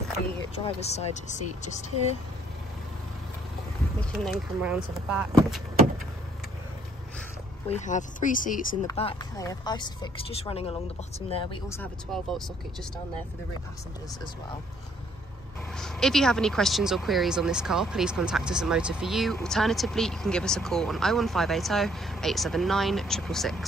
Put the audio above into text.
The driver's side seat just here. We can then come round to the back. We have three seats in the back. They have Isofix just running along the bottom there. We also have a 12-volt socket just down there for the rear passengers as well. If you have any questions or queries on this car, please contact us at Motor4U. Alternatively, you can give us a call on 01580 879 666.